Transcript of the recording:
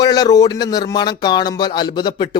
പോലുള്ള റോഡിന്റെ നിർമ്മാണം കാണുമ്പോൾ അത്ഭുതപ്പെട്ടു.